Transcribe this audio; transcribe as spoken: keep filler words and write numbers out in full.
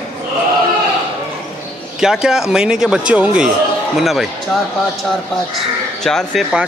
क्या क्या महीने के बच्चे होंगे ये मुन्ना भाई? चार पाँच चार पाँच। चार से पाँच।